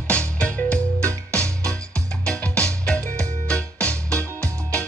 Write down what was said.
(no speech)